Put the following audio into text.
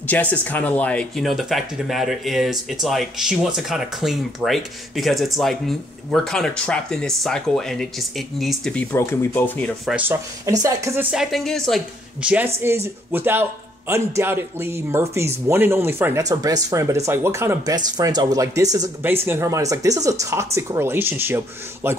Jess is kind of like, you know, the fact of the matter is, it's like she wants a kind of clean break because it's like we're kind of trapped in this cycle and it needs to be broken. We both need a fresh start. And it's sad because the sad thing is, like, Jess is without undoubtedly Murphy's one and only friend. That's her best friend. But it's like, what kind of best friends are we? Like, this is basically in her mind, it's like, this is a toxic relationship. Like,